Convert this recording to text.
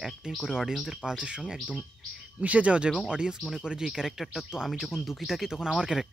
Acting করে অডিয়েন্সের পালসের সঙ্গে একদম মিশে যাওয়া যায় এবং অডিয়েন্স মনে করে যে এই ক্যারেক্টারটা তো আমি যখন দুঃখী থাকি তখন আমার ক্যারেক্টার।